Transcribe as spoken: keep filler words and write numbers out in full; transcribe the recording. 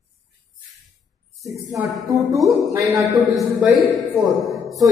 Six naught two to nine naught two divisible by four. So.